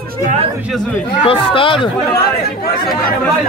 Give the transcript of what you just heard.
Assustado, Jesus. Ficou assustado?